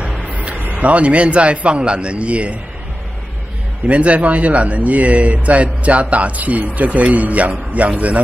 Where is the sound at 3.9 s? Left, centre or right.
Right.